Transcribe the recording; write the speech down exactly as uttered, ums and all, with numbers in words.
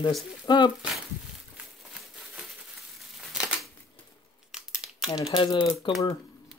This up, and it has a cover.